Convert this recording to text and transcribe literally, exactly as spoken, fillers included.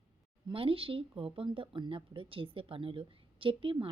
మనిషి కోపంతో ఉన్నప్పుడు చేసే పనులు, చెప్పే.